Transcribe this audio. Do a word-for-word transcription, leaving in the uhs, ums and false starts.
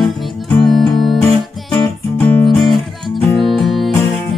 Make the world dance. Forget about the price.